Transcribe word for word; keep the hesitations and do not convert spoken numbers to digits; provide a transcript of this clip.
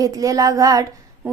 घेतलेला घाट.